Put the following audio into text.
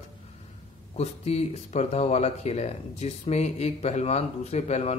कुश्ती स्पर्धा वाला खेल है, जिसमें एक पहलवान दूसरे पहलवान।